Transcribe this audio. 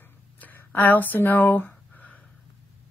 I also know